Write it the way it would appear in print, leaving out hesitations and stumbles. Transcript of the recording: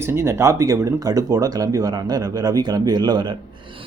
செஞ்சு இந்த டாப்பிக்கை விடுன்னு கடுப்போட கிளம்பி வராங்க. ரவி கிளம்பி வெளில வர்றார்.